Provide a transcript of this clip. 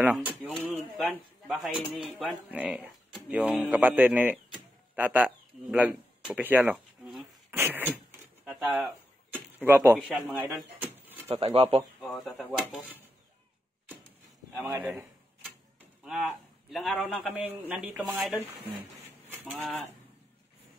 Ano? Yung kwan, bahay ni kwan. Ni, yung kapatid ni Tata Vlog Official, no? Tata Gwapo. Official, mga idol. Tata Gwapo. Oo, Tata Gwapo. Ah, mga idol. Mga ilang araw na kami nandito, mga idol. Mga